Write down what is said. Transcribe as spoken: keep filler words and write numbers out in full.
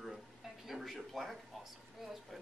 Thank you. Membership plaque. Awesome. Oh, that's pretty.